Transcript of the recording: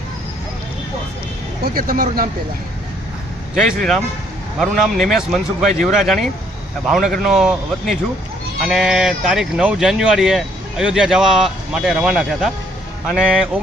Okay, તમારું નામ પહેલાં. જય શ્રી રામ. મારું નામ નિમેશ મનસુખભાઈ જીવરાજાણી, ભાવનગરનો વતની છું અને તારીખ 9 જાન્યુઆરીએ અયોધ્યા જવા માટે રવાના થયા હતા અને.